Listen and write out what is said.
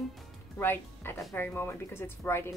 Right at that very moment, because it's right in